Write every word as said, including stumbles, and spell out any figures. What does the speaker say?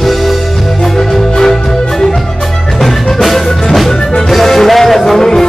Una chulada, San Luis.